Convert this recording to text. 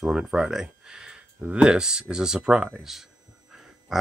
Filament Friday. This is a surprise. I